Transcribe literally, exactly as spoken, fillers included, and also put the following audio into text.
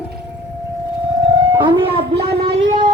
আমি आपला नाही.